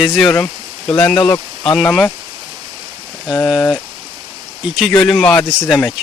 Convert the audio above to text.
Geziyorum. Glendalough anlamı iki gölün Vadisi demek.